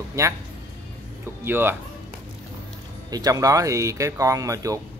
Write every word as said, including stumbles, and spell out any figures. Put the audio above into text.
Chuột nhắt, chuột dừa. Thì trong đó thì cái con mà chuột.